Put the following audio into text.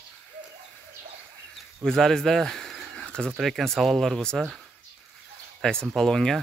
O'zlaringizda qiziqtirayotgan savollar bo'lsa, Tayson polvonga.